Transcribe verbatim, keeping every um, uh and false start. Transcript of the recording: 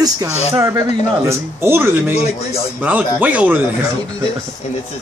This guy Sorry, baby. You know I love you. Older than me, but I look way older than him. And it's.